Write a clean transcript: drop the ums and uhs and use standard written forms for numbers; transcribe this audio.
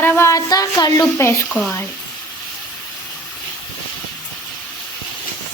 తర్వాత కళ్ళుప్పు వేసుకోవాలి.